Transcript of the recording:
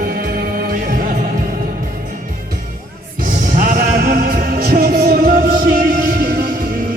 거야. 사랑은 조건 없이 주는.